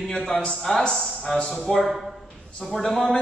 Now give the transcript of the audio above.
Newtons as support. So for the moment